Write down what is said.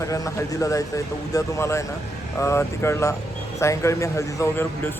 सगळ्यांना हळदीला जायचं आहे. तर उद्या तुम्हाला आहे ना तिकडला सायंकाळी मी हळदीचा वगैरे व्हिडिओ.